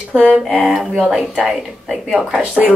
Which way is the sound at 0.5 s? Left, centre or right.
Right.